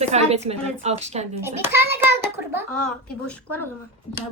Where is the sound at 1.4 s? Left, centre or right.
Centre.